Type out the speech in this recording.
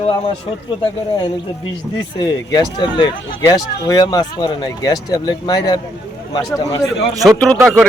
আমার শত্রুতা করে এনে যে বিষ দিছে, gas tablet, gas হইয়া মাছ মারে নাই, গ্যাস ট্যাবলেট মাইরা মাছটা মারছে। শত্রুতা করে।